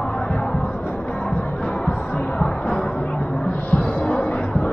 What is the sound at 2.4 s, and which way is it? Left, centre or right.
Music, centre.